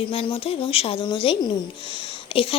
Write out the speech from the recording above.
পরিমাণ মতো এবং স্বাদ অনুযায়ী নুন। এখানে।